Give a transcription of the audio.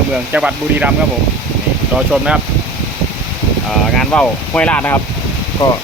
เมืองจังหวัดบุรีรัมย์ครับผมนี่รอชมนะครับ งานว่าวห้วยลาดนะครับ ก็